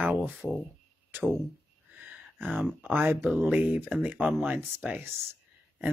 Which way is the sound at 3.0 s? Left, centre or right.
Right.